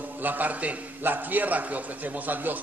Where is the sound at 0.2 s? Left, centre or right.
Right.